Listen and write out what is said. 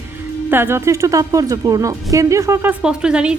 তা যথেষ্ট তাৎপর্যপূর্ণ। কেন্দ্রীয় সরকার স্পষ্ট জানিয়ে